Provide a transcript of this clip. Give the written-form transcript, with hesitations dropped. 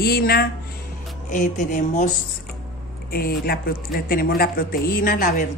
Tenemos la proteína, la verdura.